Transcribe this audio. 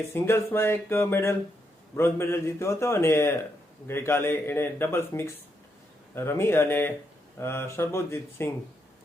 સિંગલ્સમાં એક medal, bronze medal જીત્યો હતો અને ગઈકાલે એણે ડબલ્સ મિક્સ રમી અને સરબજીત સિંહ.